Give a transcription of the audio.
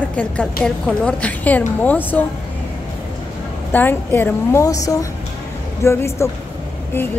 Que el color tan hermoso, tan hermoso. Yo he visto.